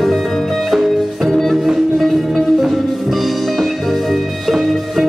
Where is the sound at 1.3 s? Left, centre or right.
Centre.